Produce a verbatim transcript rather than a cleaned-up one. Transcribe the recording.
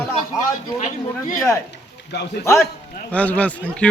हात जोडून विनंती आहे. बस. बस बस, thank you.